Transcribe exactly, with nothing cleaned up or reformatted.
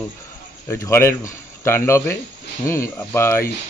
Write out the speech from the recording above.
ঝড়ের তাণ্ডবে হুম বা এই।